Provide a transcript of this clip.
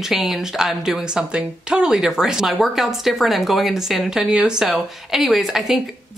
Changed. I'm doing something totally different. My workout's different. I'm going into San Antonio. So anyways, I think